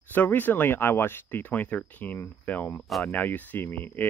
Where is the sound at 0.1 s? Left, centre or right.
Left.